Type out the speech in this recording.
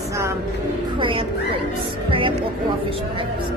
Crab crepes, crab or crawfish crepes.